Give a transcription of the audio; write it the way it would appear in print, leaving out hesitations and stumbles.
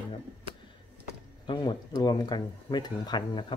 ครับ ทั้งหมดรวมกันไม่ถึงพันนะครับ